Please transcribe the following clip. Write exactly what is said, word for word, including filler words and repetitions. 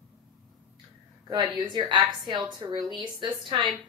Good. Use your exhale to release. This time,